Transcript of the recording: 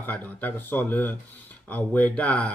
ဃးဒီးတၢ်ကစီၣ်လၢ အဝဲဒၣ်